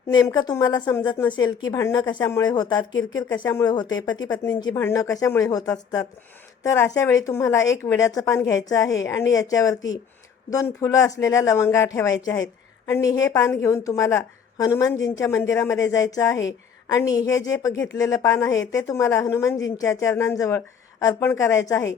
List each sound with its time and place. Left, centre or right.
0.1 s a woman's voice: centre